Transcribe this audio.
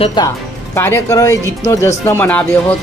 થતાં કાર્યકરોએ જીતનો જશ્ન મનાવ્યો હતો.